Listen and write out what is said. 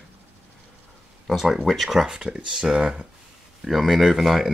That's like witchcraft. It's, you know what I mean, overnight and